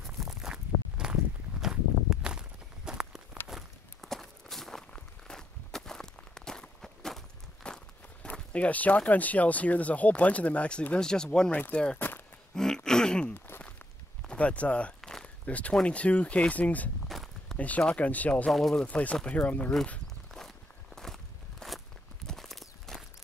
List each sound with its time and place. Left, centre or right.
0.0 s walk: centre
8.3 s speech: left
11.5 s speech: left
12.0 s a sound: left
12.5 s a sound: centre
14.2 s speech: left
15.0 s a sound: centre
15.4 s speech: left
17.1 s a sound: centre
17.6 s speech: left
18.5 s speech: centre
18.9 s speech: left
20.3 s walk: centre